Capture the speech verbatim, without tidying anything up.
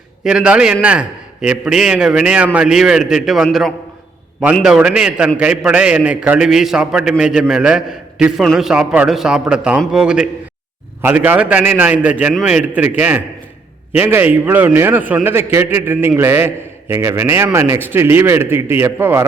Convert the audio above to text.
இருந்தாலும் என்ன, எப்படியும் எங்கள் வினயாம்மா லீவை எடுத்துகிட்டு வந்துடும். வந்த உடனே தன் கைப்பட என்னை கழுவி சாப்பாட்டு மேஜை மேலே டிஃபனும் சாப்பாடும் சாப்பிடத்தான் போகுது. அதுக்காகத்தானே நான் இந்த ஜென்மம் எடுத்திருக்கேன். ஏங்க இவ்வளோ நேரம் சொன்னதை கேட்டுட்டு இருந்தீங்களே, எங்கள் வினயம்மா நெக்ஸ்ட்டு லீவை எடுத்துக்கிட்டு எப்போ வர?